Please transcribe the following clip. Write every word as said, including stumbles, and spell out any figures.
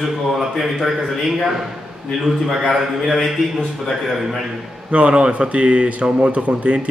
Con la prima vittoria casalinga nell'ultima gara del duemilaventi non si poteva chiedere di meglio. No, no, infatti siamo molto contenti.